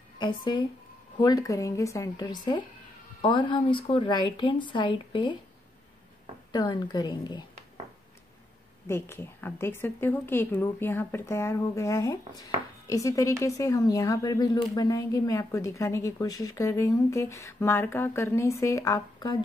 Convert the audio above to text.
ऐसे होल्ड करेंगे सेंटर से और हम इसको right hand side पे टर्न करेंगे। देखिए, आप देख सकते हो कि एक लूप यहाँ पर तैयार हो गया है। इसी तरीके से हम यहाँ पर भी लूप बनाएंगे। मैं आपको दिखाने की कोशिश कर रही हूँ कि मार्का करने से आपका